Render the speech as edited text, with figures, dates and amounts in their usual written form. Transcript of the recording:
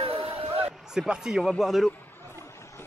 C'est parti, on va boire de l'eau.